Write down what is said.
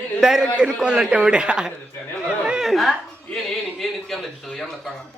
Direct कोलाट्या उड्या. येणे येणे येणे त्यांना सांगा.